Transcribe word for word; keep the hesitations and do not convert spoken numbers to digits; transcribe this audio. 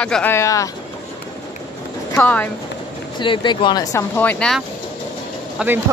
I got a uh, time to do a big one at some point now. I've been put.